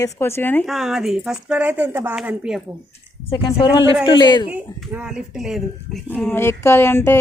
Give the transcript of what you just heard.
వేసుకోవచ్చు కానీ అది ఫస్ట్ ఫ్లోర్ అయితే ఇంత బాగా అనిపించకు. సెకండ్ ఫ్లోర్ మళ్ళీ లిఫ్ట్ లేదు. లిఫ్ట్ లేదు. ఎక్కాలి అంటే.